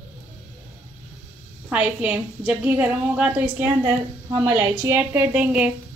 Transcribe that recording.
High flame, जब घी गर्म होगा तो इसके अंदर हम इलायची ऐड कर देंगे।